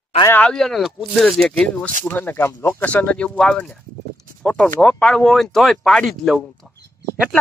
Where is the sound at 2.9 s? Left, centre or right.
Centre.